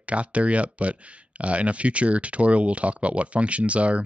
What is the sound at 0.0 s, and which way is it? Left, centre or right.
Speech, right.